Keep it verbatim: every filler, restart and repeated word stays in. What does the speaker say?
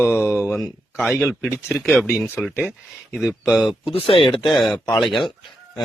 வந் காய்கள் பிடிச்சிருக்கு அப்படின்னு சொல்லிட்டு. இது இப்போ புதுசாக எடுத்த பாளைகள்.